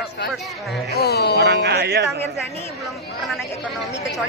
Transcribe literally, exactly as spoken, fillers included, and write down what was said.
First class. Oh. Orang kaya. Nikita Mirzani belum pernah naik ekonomi kecuali.